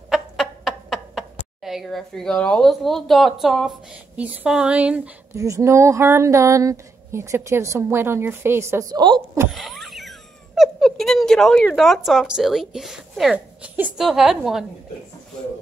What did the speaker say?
Dagger after he got all his little dots off. He's fine. There's no harm done. Except you have some wet on your face. That's, oh! You didn't get all your dots off, silly. There, he still had one.